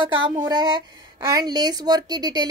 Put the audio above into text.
काम हो रहा है and less work की डिटेलिंग।